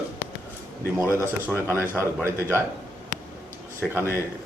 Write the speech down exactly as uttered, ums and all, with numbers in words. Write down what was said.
দিয়ে মলয় দাসের সঙ্গে কানাই সাহার বাড়িতে যায়, সেখানে।